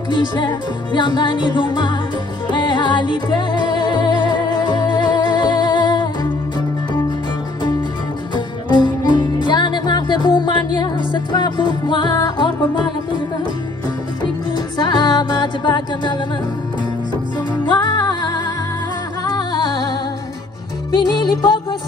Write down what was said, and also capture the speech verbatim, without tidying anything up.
Cliché, viens dans ma réalité. J'en ai marre de vos manières, c'est trop pour moi, offre-moi la tête. Explique ça, ma te pas la main sur moi. Fini l'hypocrisie.